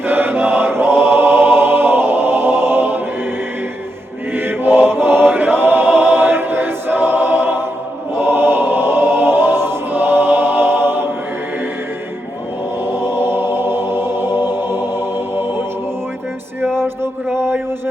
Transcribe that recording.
Почуйте всі аж до краю.